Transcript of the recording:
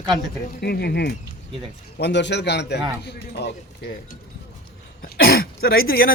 ಕಾಣ್ತೈತ್ರಿ. ಹ್ಮ್ ಹ್ಮ್ ಹ್ಮ್ ಇದೆ. ಒಂದು ವರ್ಷದ ಕಾಣುತ್ತೆ. ಹಾ. ಓಕೆ ಸರ್, ರೈತರಿಗೆ.